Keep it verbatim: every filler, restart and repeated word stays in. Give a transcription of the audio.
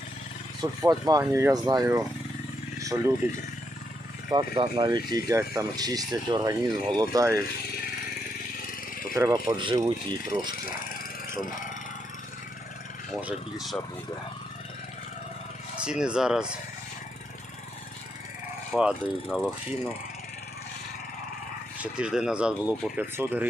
Сульфат магнію, я знаю, що люди так навіть їдять, там чистять організм, голодають. То треба подживити її трошки, щоб може більше буде. Ціни зараз падають на лохіну. Ще тиждень назад було по п'ятсот гривень.